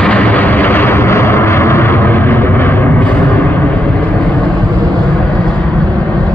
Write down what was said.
(no speech)